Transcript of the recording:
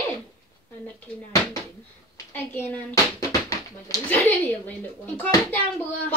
And a K9 A Ganon. Oh my god, it's only a land at once. And comment down below.